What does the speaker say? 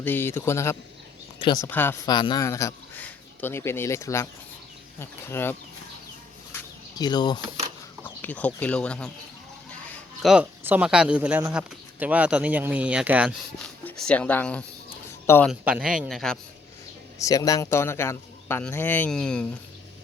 ดีทุกคนนะครับ เครื่องซักผ้าฟาน่านะครับ ตัวนี้เป็นอิเล็กทรอนิกส์ นะครับ กิโล6กิโลนะครับ ก็ซ่อมอาการอื่นไปแล้วนะครับ แต่ว่าตอนนี้ยังมีอาการ เสียงดัง ตอนปั่นแห้งนะครับ เสียงดังตอนอาการปั่นแห้ง